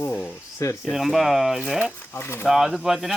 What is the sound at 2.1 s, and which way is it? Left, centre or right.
Speech, left.